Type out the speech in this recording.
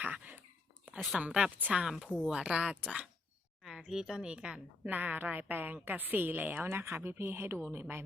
ค่ะ สำหรับชามพัวราชจ้ะ มาที่เจ้านี้กัน นารายแปลงกัดสีแล้วนะคะ พี่ๆให้ดูหน่อยใบ